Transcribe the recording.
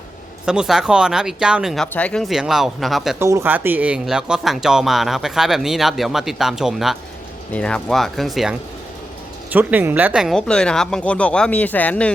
สมุทรสาครนะครับอีกเจ้าหนึ่งครับใช้เครื่องเสียงเรานะครับ แต่ตู้ลูกค้าตีเองแล้วก็สั่งจอมานะครับคล้ายๆแบบนี้นะครับเดี๋ยวมาติดตามชมนะ นี่นะครับว่าเครื่องเสียง ชุดหนึ่งแล้วแต่งบเลยนะครับ บางคนบอกว่ามี100,000